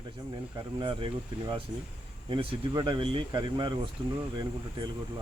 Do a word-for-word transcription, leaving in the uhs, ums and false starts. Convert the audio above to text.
నేను కరీంనగర్ రేగుర్తి నివాసిని. నేను సిద్దిపేట వెళ్ళి కరీంనగర్ వస్తుండ్రు రేణిగుంట టేలుగూరులో.